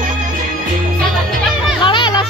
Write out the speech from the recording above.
Los.